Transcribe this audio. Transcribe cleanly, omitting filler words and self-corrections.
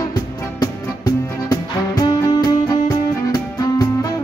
(no speech)